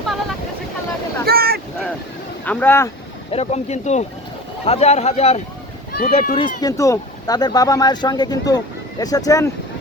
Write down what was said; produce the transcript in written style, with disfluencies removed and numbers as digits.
ভালো লাগতেছে খেলাধুলা। হ্যাঁ, আমরা এরকম কিন্তু হাজার হাজার খুদে টুরিস্ট কিন্তু তাদের বাবা মায়ের সঙ্গে কিন্তু এসেছেন।